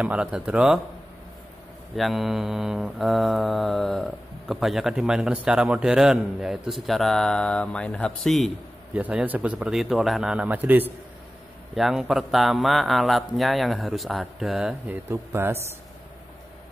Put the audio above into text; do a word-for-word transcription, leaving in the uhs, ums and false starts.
Alat hadroh yang eh, kebanyakan dimainkan secara modern, yaitu secara main hapsi. Biasanya disebut seperti itu oleh anak-anak majelis. Yang pertama alatnya yang harus ada yaitu bass.